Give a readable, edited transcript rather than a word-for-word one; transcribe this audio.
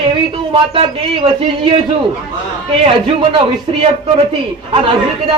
એવી તો હું માતા કેવી વસી ગયો છું કે હજુ મને વિસરી શકતો નથી. અને હજુ કદાચ.